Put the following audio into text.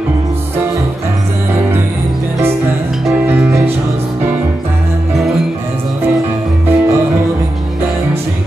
20-szal ezelőtt érkeztem, és azt mondták, hogy ez az a hely, ahol minden.